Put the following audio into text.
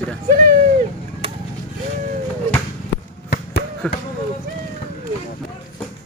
Sudah.